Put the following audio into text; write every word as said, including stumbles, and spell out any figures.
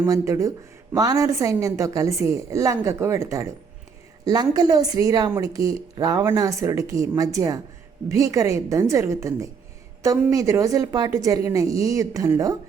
హనుమంతుడు వానర సైన్యంతో కలిసి లంకకు వెడతాడు. లంకలో శ్రీరాముడికి రావణాసురుడికి మధ్య భీకర యుద్ధం జరుగుతుంది. తొమ్మిది రోజుల పాటు జరిగిన ఈ యుద్ధంలో.